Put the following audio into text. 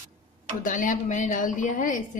तो दाल यहाँ पे मैंने डाल दिया है, इसे।